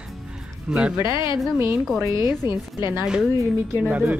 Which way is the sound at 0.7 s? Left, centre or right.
Right.